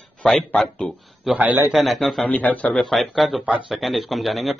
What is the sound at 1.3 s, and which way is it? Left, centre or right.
Speech, centre.